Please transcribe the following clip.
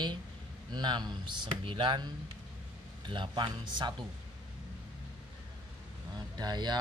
6981. Daya.